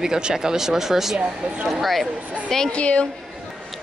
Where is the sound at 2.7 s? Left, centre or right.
Left.